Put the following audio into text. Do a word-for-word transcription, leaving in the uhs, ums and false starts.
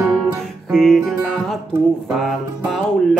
Khi lá thu vàng bao.